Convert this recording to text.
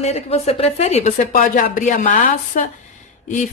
Maneira que você preferir. Você pode abrir a massa e